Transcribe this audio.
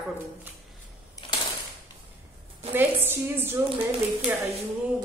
करूँ। नेक्स्ट चीज जो मैं लेके आई हूँ।